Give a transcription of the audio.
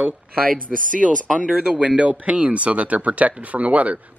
Hides the seals under the window pane so that they're protected from the weather.